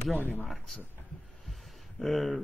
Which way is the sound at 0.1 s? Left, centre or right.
Left.